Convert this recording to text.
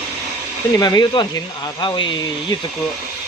这里面没有暂停啊，它会一直割。